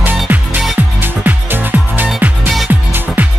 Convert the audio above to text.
(no speech)